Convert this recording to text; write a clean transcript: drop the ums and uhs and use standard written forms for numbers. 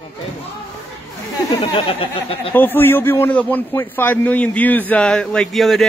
Hopefully you'll be one of the 1.5 million views like the other day.